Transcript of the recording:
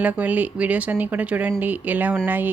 వెళ్ళి వీడియోస్ అన్నీ కూడా చూడండి ఎలా ఉన్నాయి.